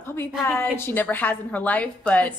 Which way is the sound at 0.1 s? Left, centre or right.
Centre.